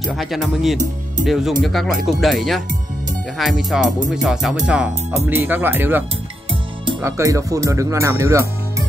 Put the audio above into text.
1.250.000, đều dùng cho các loại cục đẩy nhá. Từ 20 sò, 40 sò, 60 sò, âm ly các loại đều được. Loa cây, loa phun, nó đứng, loa nào đều được.